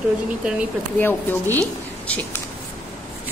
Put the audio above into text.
નાઇટ્રોજનીકરણની પ્રક્રિયા ઉપયોગી છે.